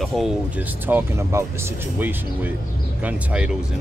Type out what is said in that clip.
The whole just talking about the situation with gun titles and